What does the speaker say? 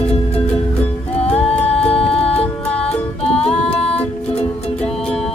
Terlambat sudah.